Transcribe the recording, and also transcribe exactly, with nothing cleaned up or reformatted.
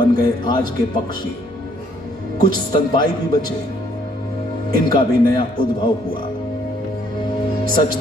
बन गए आज के पक्षी। कुछ स्तनपायी भी बचे, इनका भी नया उद्भव हुआ। सच।